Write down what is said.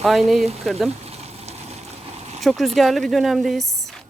Aynayı kırdım. Çok rüzgarlı bir dönemdeyiz.